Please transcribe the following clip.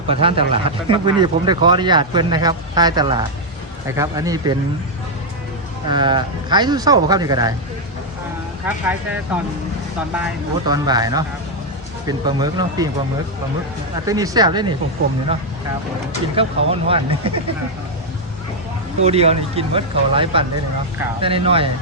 ประธานตลาด วันนี้ผมได้ขออนุญาตเพิ่นนะครับท้ายตลาดนะครับ อันนี้เป็นขายทุกเช้าบ่ครับนี่ก็ได้ ครับขายแต่ตอนบ่าย โอ้ตอนบ่ายเนาะ ครับ เป็นปลาหมึกเนาะปิ้งปลาหมึกปลาหมึกอ่ะตัวนี้แซ่บเลยนี่กลมๆนี่เนาะ ครับผม กินกับข้าวฮ้อนๆ ตัวเดียวนี่กินหมดเขาวหลายปั่นได้เลยเนาะ ครับ แต่น้อย